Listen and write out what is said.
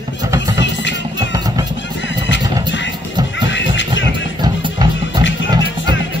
What's up, Snow? Now, ladies and gentlemen, about that time.